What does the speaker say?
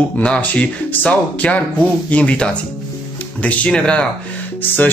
Nașii sau chiar cu invitații. Deci cine vrea să